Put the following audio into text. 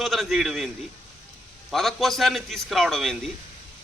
పరిశోధన చేయడం ఏంది, పదకోశాన్ని తీసుకురావడం ఏంది?